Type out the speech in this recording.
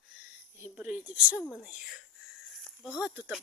Гібридів. Ще в мене їх багато та.